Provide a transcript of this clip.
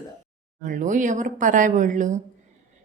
వాళ్ళు ఎవరు పరాయి వాళ్ళు?